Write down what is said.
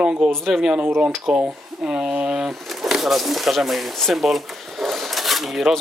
Okrągłą, z drewnianą rączką. Zaraz pokażemy jej symbol i rozmiar.